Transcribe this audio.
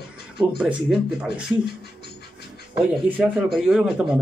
Un presidente para decir. Oye, aquí se hace lo que digo yo en este momento.